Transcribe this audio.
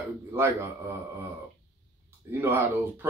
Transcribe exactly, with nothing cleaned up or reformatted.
Like a, a, a you know how those.